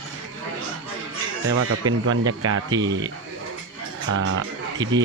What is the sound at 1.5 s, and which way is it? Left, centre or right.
Speech, right.